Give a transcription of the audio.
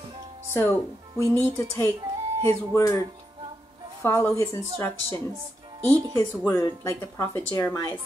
So we need to take his word, follow his instructions, eat his word, like the prophet Jeremiah.